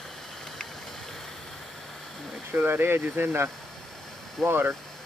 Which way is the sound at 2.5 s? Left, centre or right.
Right.